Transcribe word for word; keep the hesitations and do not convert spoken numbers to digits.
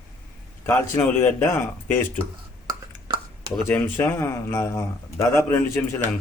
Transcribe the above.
కాల్చిన ఉల్లిగడ్డ పేస్టు ఒక చెంచా, నా దాదాపు రెండు చెంచాలు.